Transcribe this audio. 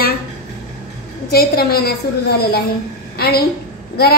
चैत्र महिना सुरू झालेला आहे आणि घरा.